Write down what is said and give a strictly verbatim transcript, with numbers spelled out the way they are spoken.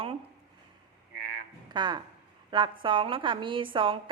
ง งาม ค่ะ หลักสองเนาะค่ะ มีสอง